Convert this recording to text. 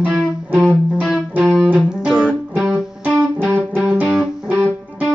Third.